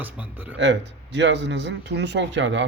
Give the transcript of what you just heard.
Bantları. Evet. Cihazınızın turnusol kağıdı.